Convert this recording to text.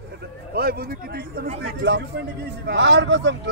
ওই বন্ধু, কি তুই জানিস তুই ক্লাব? মার কসম।